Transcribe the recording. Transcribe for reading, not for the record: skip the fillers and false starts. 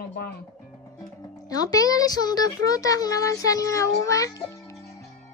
No, pégale, son dos frutas, una manzana y una uva.